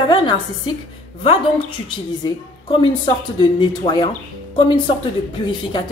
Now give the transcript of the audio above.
Pervers narcissique va donc t'utiliser comme une sorte de nettoyant, comme une sorte de purificateur.